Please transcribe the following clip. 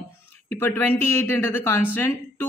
இப்போ 28ன்றது கான்ஸ்டன்ட். 2.